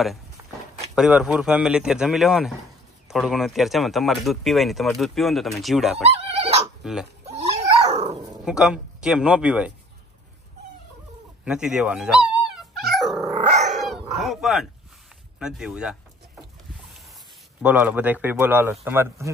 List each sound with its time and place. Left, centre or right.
0.9 s speech: centre
6.0 s dog: right
6.8 s speech: centre
7.2 s dog: right
8.5 s speech: centre
11.4 s speech: centre
12.8 s dog: centre
13.2 s dog: right
14.1 s speech: centre
17.6 s speech: centre